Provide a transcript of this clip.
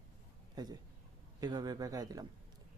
এই যে এভাবে বেঁকায় দিলাম।